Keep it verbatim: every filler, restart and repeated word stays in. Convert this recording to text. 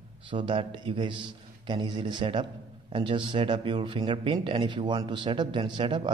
so that you guys can easily set up and just set up your fingerprint. And if you want to set up, then set up.